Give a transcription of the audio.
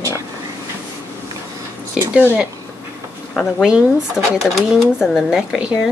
Keep doing it. On the wings, don't forget the wings and the neck right here.